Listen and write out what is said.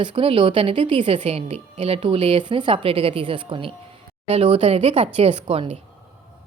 చేసుకుని లోతు అనేది తీసేసేయండి. ఇలా 2 లేయర్స్ని సపరేట్గా తీసేసుకొని ఇలా లోతు అనేది కట్ చేసుకోండి.